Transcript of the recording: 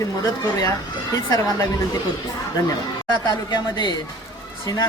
मदत करूया हीच सर्वांना विनंती करतो. धन्यवाद. तालुक्यामध्ये सीना.